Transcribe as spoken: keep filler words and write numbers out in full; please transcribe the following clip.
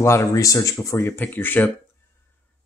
A lot of research before you pick your ship.